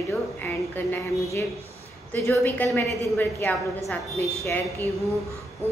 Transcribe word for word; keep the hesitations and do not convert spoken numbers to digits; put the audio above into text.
Video and करना है मुझे। तो जो भी कल मैंने दिन भर की आप लोगों के साथ में शेयर की हूँ।